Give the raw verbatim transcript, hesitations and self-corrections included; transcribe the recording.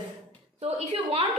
So if you want